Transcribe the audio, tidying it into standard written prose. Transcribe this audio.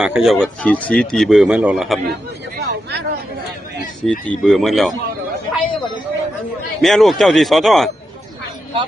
เขาเจ้าก็ขีดสีตีเบอร์หมดแล้วล่ะครับนี่ ขีดสีตีเบอร์หมดแล้ว แม่ลูกเจ้าที่สอทอ